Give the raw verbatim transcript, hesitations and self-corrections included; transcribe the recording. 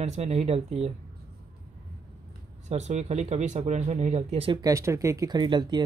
में नहीं डलती है। सरसों की खली कभी सकुलेंट्स में नहीं डलती है, सिर्फ कैस्टर केक की खली डलती है।